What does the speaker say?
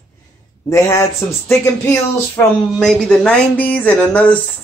They had some stick and peels from maybe the 90s and another